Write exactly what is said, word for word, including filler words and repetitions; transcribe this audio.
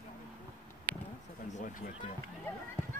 Pas le droit de jouer à terre.